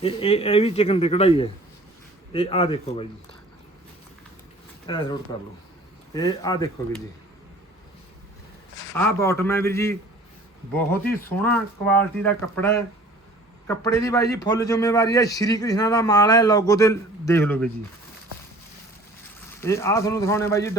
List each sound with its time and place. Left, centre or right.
0.0 s a man's voice: centre
4.9 s a man's voice: centre
6.1 s a man's voice: centre
9.0 s a man's voice: centre
11.0 s a man's voice: centre
19.5 s a man's voice: centre